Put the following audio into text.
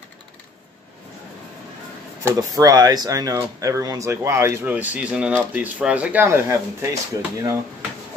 For the fries, I know everyone's like, wow, he's really seasoning up these fries. I gotta have them taste good, you know.